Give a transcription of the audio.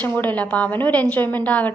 കൂടെയല്ലേ, അപ്പോൾ അവനൊരു എൻജോയ്മെന്റ് ആകട്ടെ.